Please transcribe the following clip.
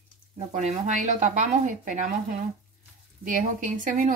Lo ponemos ahí, lo tapamos y esperamos unos 10 o 15 minutos.